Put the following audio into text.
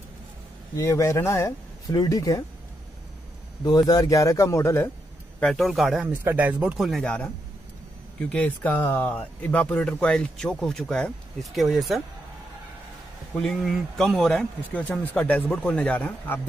ये वेरना है, फ्लूइडिक है, 2011 का मॉडल है, पेट्रोल कार है। हम इसका डैशबोर्ड खोलने जा रहे हैं क्योंकि इसका इवापोरेटर कॉइल चोक हो चुका है, इसके वजह से कूलिंग कम हो रहा है, इसकी वजह से हम इसका डैशबोर्ड खोलने जा रहे हैं। आप।